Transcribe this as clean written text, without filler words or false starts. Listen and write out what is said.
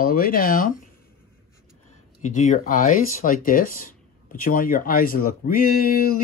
All the way down. You do your eyes like this, but you want your eyes to look really